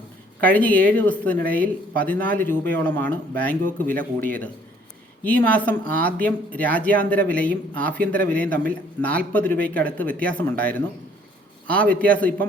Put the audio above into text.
കഴിഞ്ഞ 7 ദിവസത്തിനിടയിൽ 14 രൂപയോളമാണ് ബാങ്കോക്ക് വില കൂടിയത്. ഈ മാസം ആദ്യം രാജ്യാന്തര വിലയും ആഭ്യന്തര വിലയും തമ്മിൽ 40 രൂപയ്ക്കടുത്ത് വ്യത്യാസമുണ്ടായിരുന്നു. ആ വ്യത്യാസം ഇപ്പം